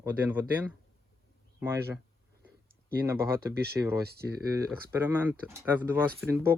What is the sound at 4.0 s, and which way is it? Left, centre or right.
Speech, right.